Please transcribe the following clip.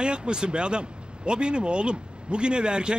Manyak mısın be adam? O benim oğlum. Bugün eve erken